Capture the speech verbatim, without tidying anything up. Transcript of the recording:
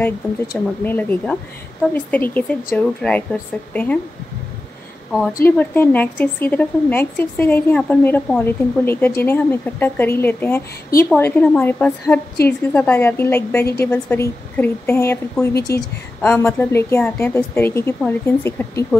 एकदम से चमकने लगेगा। तो आप इस तरीके से ज़रूर ट्राई कर सकते हैं। और चलिए बढ़ते हैं नेक्स्ट टिप्स की तरफ। नेक्स्ट टिप्स से गई थी यहाँ पर मेरा पॉलीथीन को लेकर, जिन्हें हम इकट्ठा कर ही लेते हैं। ये पॉलीथीन हमारे पास हर चीज़ के साथ आ जाती है, लाइक वेजिटेबल्स पर ही खरीदते हैं या फिर कोई भी चीज़ आ, मतलब लेके आते हैं तो इस तरीके की पॉलीथीन इकट्ठी हो।